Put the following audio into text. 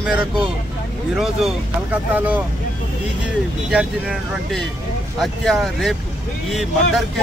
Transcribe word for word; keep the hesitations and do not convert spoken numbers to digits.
మేరకు ఈరోజు కలకత్తాలో పీజీ విద్యార్థి అయినటువంటి హత్య, రేప్, ఈ మర్డర్.